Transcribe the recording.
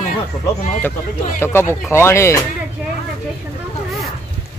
Cho có một khó đi.